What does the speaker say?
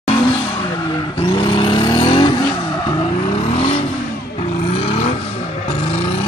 (no speech)